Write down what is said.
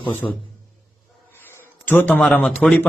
છો. જો તમારામાં થોડી પણ